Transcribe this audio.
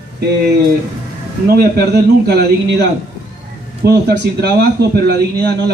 No voy a perder nunca la dignidad. Puedo estar sin trabajo, pero la dignidad no la